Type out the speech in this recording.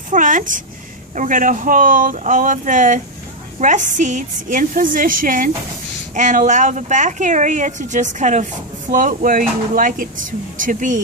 Front, and we're going to hold all of the rest seats in position and allow the back area to just kind of float where you would like it to be.